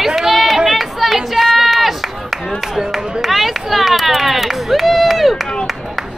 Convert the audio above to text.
Nice slide, Josh! Nice slide! Woo!